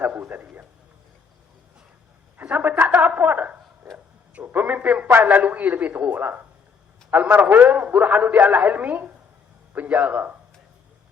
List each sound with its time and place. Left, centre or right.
0.0 s a man's voice: right
2.4 s a man's voice: right